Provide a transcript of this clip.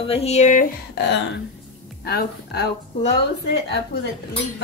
Over here, I'll close it. I put the lid.